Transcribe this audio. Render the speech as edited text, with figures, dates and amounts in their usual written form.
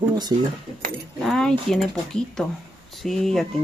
Sí. Ay, tiene poquito. Sí, ya tiene.